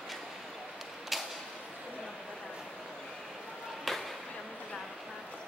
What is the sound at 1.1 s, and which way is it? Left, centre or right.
Creak, centre.